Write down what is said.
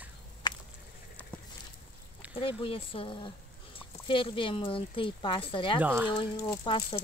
Trebuie să fierbem întâi pasărea, că e o pasăre.